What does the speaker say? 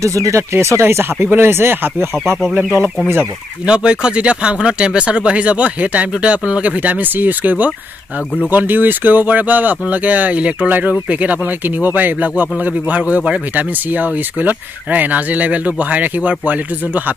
যোনটো এতিয়া ট্ৰেছত আহিছে, হাঁপিবলৈ হৈছে, হপা প্ৰব্লেমটো অলপ কমি যাব। দিনৰ পক্ষত যেতিয়া ফাৰ্মখনৰ টেম্পাৰেচাৰটো বাঢ়ি যাব, সেই টাইমটোতে আপোনালোকে vitamin C use কৰিব, গ্লুকন ডিও ইউজ কৰিব পাৰে বা আপোনালোকে ইলেক্ট্ৰলাইটৰ এইবোৰ পেকেট আপোনালোকে কিনিব পাৰে, এইবিলাকো আপোনালোকে ব্যৱহাৰ কৰিব পাৰে। ভিটামিন চি আৰু ইউজ কৰিলত এনাৰ্জি লেভেলটো বঢ়াই ৰাখিব আৰু পোৱালিটো যোনটো।